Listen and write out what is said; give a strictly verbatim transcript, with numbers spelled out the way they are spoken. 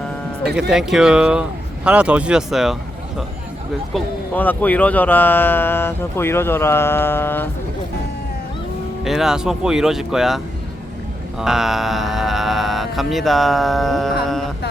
Thank you, thank you. 하나 더 주셨어요. 저, 꼭, 소원아 꼭 이뤄져라. 소원 꼭 이뤄져라. 예인아, 소원 꼭 이뤄질 거야. 아, 갑니다.